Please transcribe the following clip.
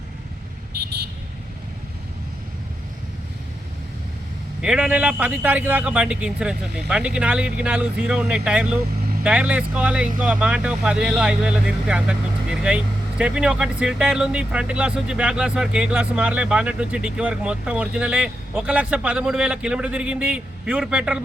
ఏడో నెల 10 తారీఖు దాకా బండికి ఇన్సూరెన్స్ ఉంది. బండికి నాలుగిటికి నాలుగు జీరో ఉన్నాయి టైర్లు. టైర్లు వేసుకోవాలి. ఇంకో మా అంటే 10,000 5,000 తిరిగితే అంతకు మించి తిరిగాయి. స్టెపిని ఒకటి సిల్ టైర్లు ఉంది. ఫ్రంట్ గ్లాస్ నుంచి బ్యాక్ గ్లాస్ వరకు ఏ గ్లాస్ మారలే. బానెట్ నుంచి డిక్కీ వరకు మొత్తం ఒరిజినలే. 1,13,000 కిలోమీటర్ తిరిగింది. Pure petrol.